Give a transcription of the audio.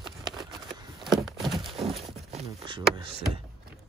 Make sure I say.